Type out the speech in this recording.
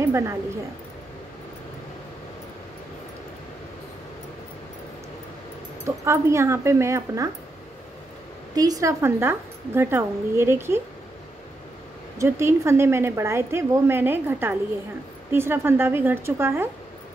बना ली है। तो अब यहाँ पे मैं अपना तीसरा फंदा घटाऊंगी। ये देखिए, जो 3 फंदे मैंने बढ़ाए थे वो मैंने घटा लिए हैं। तीसरा फंदा भी घट चुका है।